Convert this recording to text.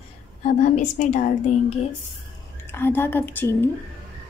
अब हम इसमें डाल देंगे आधा कप चीनी।